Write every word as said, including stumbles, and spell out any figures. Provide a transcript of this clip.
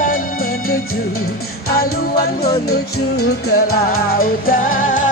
Menuju haluan menuju ke lautan.